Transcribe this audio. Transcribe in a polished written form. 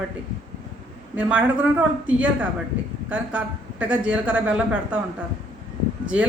మీరు మాట్లాడుకున్నాక వాళ్ళు తీయరు కాబట్టి. కానీ కరెక్ట్గా జీలకర్ర బెల్లం పెడతా ఉంటారు.